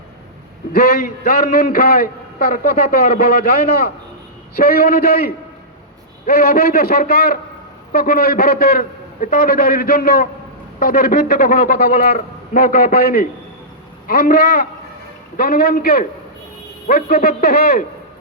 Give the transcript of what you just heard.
যেই যার নুন খায় তার কথা তো আর বলা যায় না। সেই অনুযায়ী এই অবৈধ সরকার কখনোই ভারতের তাবেদারির জন্য তাদের বিরুদ্ধে কখনো কথা বলার মৌকা পায়নি। আমরা জনগণকে ঐক্যবদ্ধ হয়ে।